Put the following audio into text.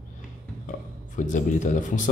Ó, foi desabilitada a função.